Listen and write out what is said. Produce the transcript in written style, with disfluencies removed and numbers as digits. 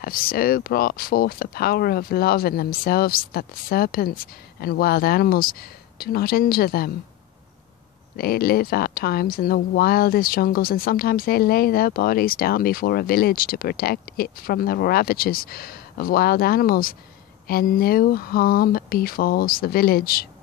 Have so brought forth the power of love in themselves that the serpents and wild animals do not injure them. They live at times in the wildest jungles, and sometimes they lay their bodies down before a village to protect it from the ravages of wild animals, and no harm befalls the village.